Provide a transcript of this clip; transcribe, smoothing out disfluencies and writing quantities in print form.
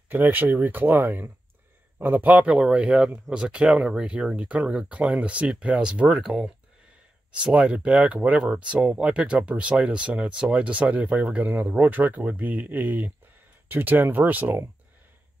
Can actually recline. On the Popular I had was a cabinet right here, and you couldn't recline the seat past vertical, slide it back or whatever. So I picked up bursitis in it. So I decided if I ever got another Roadtrek, it would be a 210 Versatile.